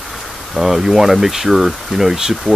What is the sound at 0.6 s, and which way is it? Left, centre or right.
Speech, centre.